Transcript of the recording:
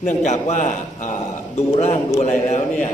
เนื่องจากว่า ดูร่างดูอะไรแล้วเนี่ย